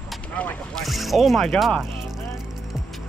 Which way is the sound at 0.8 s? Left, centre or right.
Centre.